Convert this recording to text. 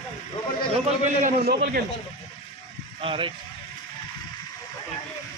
లోపలికి వెళ్ళి, నువ్వు లోపలికి వెళ్ళు. రైట్.